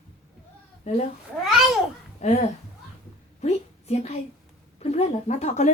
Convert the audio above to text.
เร็วๆเออ เฮ้ยเสียงใคร เพื่อนๆเหรอมาต่อกันเลย。